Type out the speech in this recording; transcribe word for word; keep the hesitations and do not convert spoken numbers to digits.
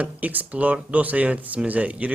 Explorer dosya yöneticimize giriyoruz.